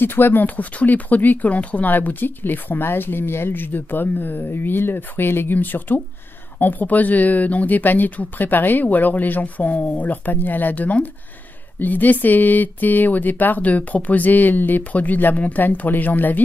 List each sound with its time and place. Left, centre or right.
0.0 s speech: left